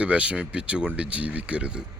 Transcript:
വിഷമിപ്പിച്ചുകൊണ്ട് ജീവിക്കരുത്.